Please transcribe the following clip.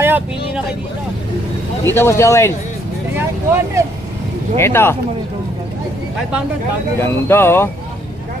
Kayo, pili na kayo dito. Dito, Boss Joel. 200. Ito. 500. Ganda oh.